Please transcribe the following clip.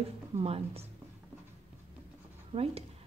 Months, right?